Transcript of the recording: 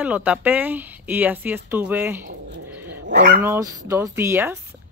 Lo tapé y así estuve por unos 2 días.